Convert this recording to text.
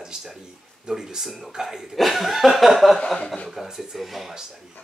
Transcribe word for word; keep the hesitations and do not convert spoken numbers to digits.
ジしたり、ドリルすんのかい言うて、指の関節を回したり。